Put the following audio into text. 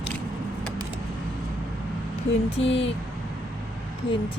พื้นที่